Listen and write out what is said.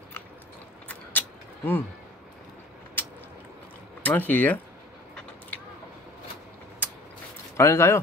Masih ya. Kain tayo.